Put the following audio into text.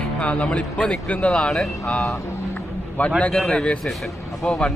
നമ്മളിപ്പോൾ നിൽക്കുന്നതാണ് Vadnagar railway station. അപ്പോൾ